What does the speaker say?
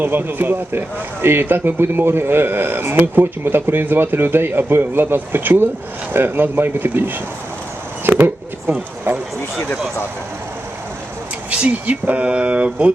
Працювати. І так ми будемо, ми хочемо так організувати людей, аби влада нас почула, нас має бути більше. Всі депутати. Всі і.